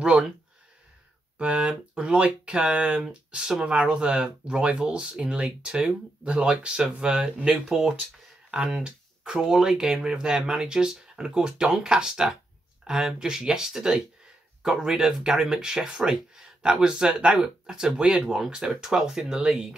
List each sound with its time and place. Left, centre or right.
0.0 s speech: right
1.4 s speech: right
7.6 s speech: centre